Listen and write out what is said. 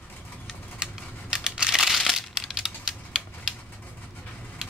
(no speech)